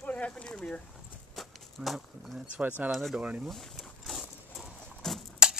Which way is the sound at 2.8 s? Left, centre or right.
Right.